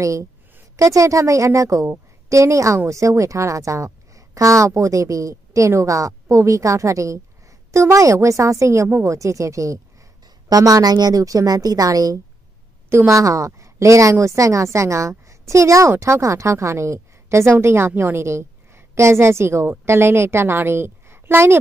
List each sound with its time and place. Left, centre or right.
0.0 s a woman's voice: right
10.5 s a woman's voice: right
12.9 s a woman's voice: right